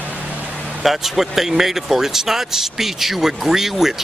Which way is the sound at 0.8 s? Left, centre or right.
Centre.